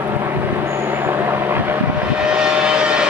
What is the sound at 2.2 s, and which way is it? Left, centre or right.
Vehicle, centre.